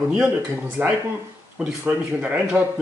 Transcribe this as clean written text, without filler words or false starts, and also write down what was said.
Abonnieren, ihr könnt uns liken und ich freue mich, wenn ihr reinschaut.